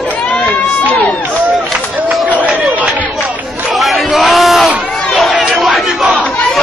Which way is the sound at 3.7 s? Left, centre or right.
Centre.